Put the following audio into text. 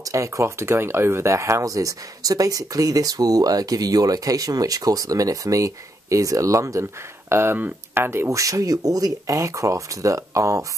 Aircraft are going over their houses. So basically this will give you your location, which of course at the minute for me is London, and it will show you all the aircraft that are